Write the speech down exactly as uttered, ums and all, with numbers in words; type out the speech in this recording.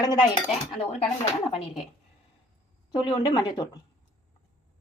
கிழங்கு தான் எடுத்தேன். அந்த ஒரு கிழங்குல தான் நான் பண்ணியிருக்கேன். துளி உண்டு மஞ்சத்தூள்.